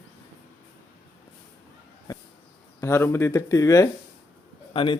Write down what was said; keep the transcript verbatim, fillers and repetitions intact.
ह्या रूममध्ये इथे टी व्ही आहे आणि.